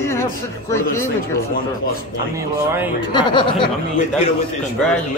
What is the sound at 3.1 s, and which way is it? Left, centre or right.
Speech, centre.